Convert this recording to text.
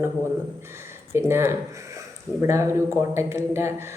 പോകുന്നത്. പിന്നെ ഇവിടെ ഒരു കോട്ടക്കലിന്റെ.